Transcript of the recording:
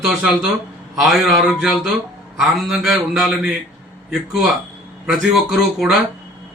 సంతోషాలతో, ఆయుర ఆరోగ్యాలతో ఆనందంగా ఉండాలని ఎక్కువ ప్రతి ఒక్కరూ కూడా.